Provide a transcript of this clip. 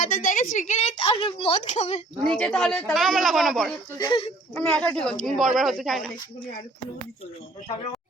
জায়গায় সিগারেট আর মদ খাবে। নিচে তাহলে। আমার লাগবে না বর, আমি একা ঠিক আছি, আমি বর বর হতে চাই না।